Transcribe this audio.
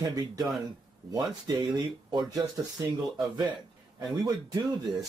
Can be done once daily or just a single event. And we would do this.